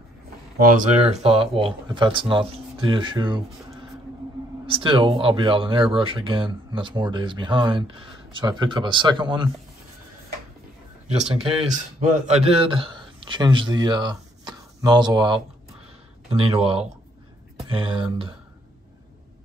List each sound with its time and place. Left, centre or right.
0.7 s speech: right
11.7 s speech: right